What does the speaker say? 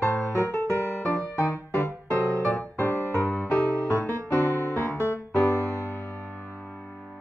(no speech)